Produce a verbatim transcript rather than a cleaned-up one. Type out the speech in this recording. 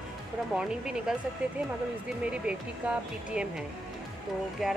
थोड़ा मॉर्निंग भी निकल सकते थे, मगर उस दिन मेरी बेटी का P T M है तो ग्यारह।